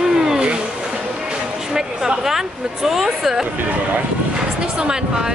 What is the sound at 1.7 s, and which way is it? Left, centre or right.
Speech, centre.